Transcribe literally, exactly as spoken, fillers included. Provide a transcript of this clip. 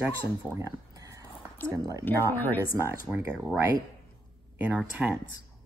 Injection for him. It's gonna like not hurt as much. We're gonna go right in our tent.